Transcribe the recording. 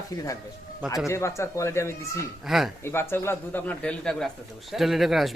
Free থাকবে। আর যে বাচ্চার কোয়ালিটি আমি দিছি, এই বাচ্চাগুলোর দুধ আপনার 1.5 লিটার করে আসতেছে, বুঝছেন? 1.5 লিটার করে আসবে।